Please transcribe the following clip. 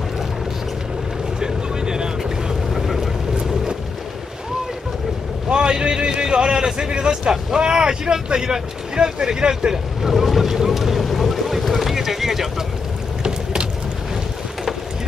先頭がいいんだよな。ああ、いるいるいるいる、あれあれ、背びれ出した。ああ、拾った拾ってる拾ってる。逃げちゃう逃げちゃう、多分。